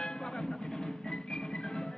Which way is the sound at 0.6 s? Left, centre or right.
Centre.